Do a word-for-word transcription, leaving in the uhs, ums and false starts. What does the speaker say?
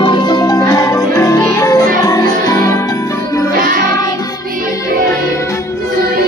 Tidings we bring to